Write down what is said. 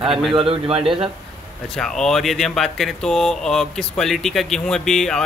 हाँ, मिल वालों की डिमांड है सर। अच्छा, और यदि हम बात करें तो किस क्वालिटी का गेहूं अभी?